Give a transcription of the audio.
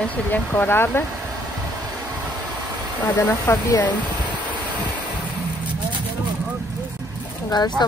Ali ancorada. Guardando a Fabiane. Agora estamos.